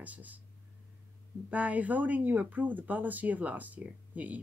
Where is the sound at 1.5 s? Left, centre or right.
Centre.